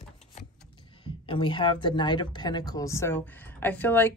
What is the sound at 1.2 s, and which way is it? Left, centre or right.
Speech, centre.